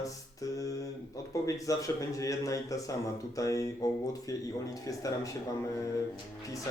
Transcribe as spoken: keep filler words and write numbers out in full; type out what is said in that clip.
Y, odpowiedź zawsze będzie jedna i ta sama. Tutaj o Łotwie i o Litwie staram się Wam y, pisać.